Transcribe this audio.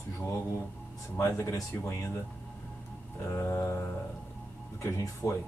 Jogo, ser mais agressivo ainda do que a gente foi.